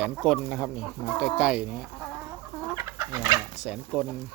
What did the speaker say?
นกลนะครับนี่มาใกล้ๆนี้ เนี่ยแสนกล